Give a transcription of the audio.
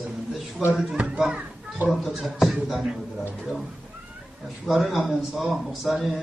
있었는데 휴가를 주니까 토론토 집을 다녀오더라고요. 휴가를 가면서 목사님.